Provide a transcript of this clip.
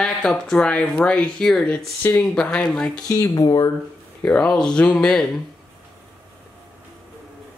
Backup drive right here that's sitting behind my keyboard. Here, I'll zoom in.